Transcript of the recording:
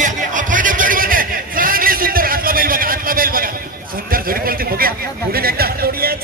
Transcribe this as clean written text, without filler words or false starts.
अप्रतिम जोडी बोलते, चांगली सुंदर. आतला बैल बघा, आतला बैल बघा, सुंदर जोडी बोलते. बघूया पुढे एकदा.